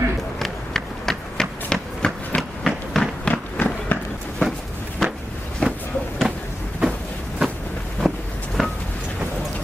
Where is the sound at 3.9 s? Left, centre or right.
Left.